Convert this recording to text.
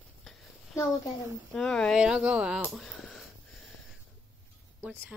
Now look at him. Alright, I'll go out. What's happening?